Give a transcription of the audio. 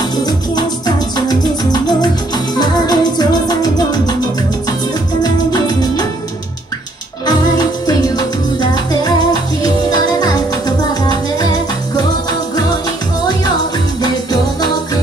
浮き足立っちゃうリズム、まるで錠剤飲んでも落ち着かないリズム。愛って言うんだって聞き慣れない言葉だね。この後に及んでどの。